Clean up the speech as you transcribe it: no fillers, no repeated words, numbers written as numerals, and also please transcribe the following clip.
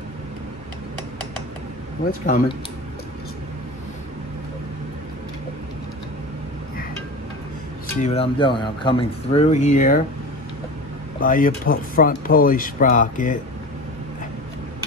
What's coming? See what I'm doing? I'm coming through here by your front pulley sprocket.